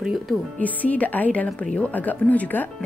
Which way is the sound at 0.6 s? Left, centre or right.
Left.